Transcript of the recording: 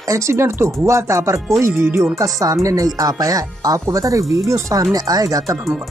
Accident तो हुआ था पर कोई वीडियो उनका सामने नहीं आ पाया है। आपको बता दें वीडियो सामने आएगा तब हम।